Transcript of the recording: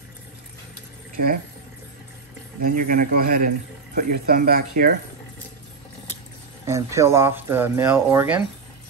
Okay. Then you're gonna go ahead and put your thumb back here and peel off the male organ.